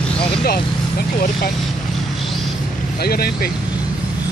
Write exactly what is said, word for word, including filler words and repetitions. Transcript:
Ah, rendah. Sangkut depan. Saya dah impek.